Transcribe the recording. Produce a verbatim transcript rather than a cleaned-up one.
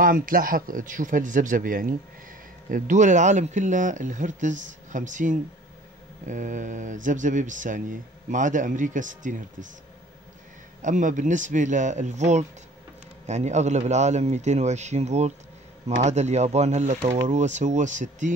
عم تلاحق تشوف هالذبذبة. يعني دول العالم كلها الهرتز خمسين آه، ذبذبة بالثانية، ما عدا أمريكا ستين هرتز. أما بالنسبة للفولت يعني أغلب العالم مئتين وعشرين فولت، ما عدا اليابان هلا طوروها سووا ستين.